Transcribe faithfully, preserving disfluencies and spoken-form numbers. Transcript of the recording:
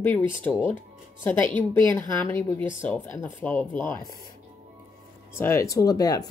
Be restored so that you will be in harmony with yourself and the flow of life. So it's all about